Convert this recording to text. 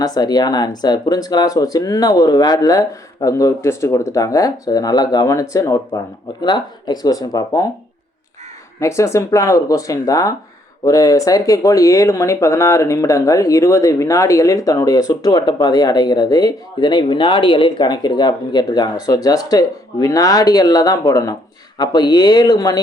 சரியான ஆன்சர். புரிஞ்சுங்களா? ஸோ சின்ன ஒரு வேர்டில் அங்கே ட்விஸ்ட்டு கொடுத்துட்டாங்க. ஸோ இதை நல்லா கவனித்து நோட் பண்ணணும். ஓகேங்களா? நெக்ஸ்ட் கொஸ்டின் பார்ப்போம். நெக்ஸ்ட் சிம்பிளான ஒரு கொஸ்டின் தான். ஒரு செயற்கைக்கோள் 7 மணி 16 நிமிடங்கள் 20 வினாடிகளில் தன்னுடைய சுற்றுவட்டப்பாதையை அடைகிறது. இதனை வினாடிகளில் கணக்கிடுக அப்படின்னு கேட்டிருக்காங்க. ஸோ ஜஸ்ட்டு வினாடிகளில் தான் போடணும். அப்போ 7 மணி.